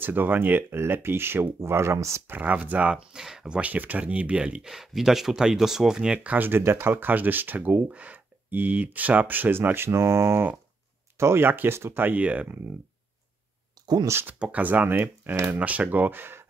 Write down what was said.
Zdecydowanie lepiej się, uważam, sprawdza właśnie w czerni i bieli. Widać tutaj dosłownie każdy detal, każdy szczegół i trzeba przyznać, no to jak jest tutaj kunszt pokazany naszego